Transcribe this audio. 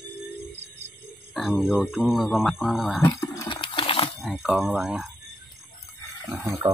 Ăn vô chúng con mắt nó các bạn. Hai con các bạn nha. Hai con.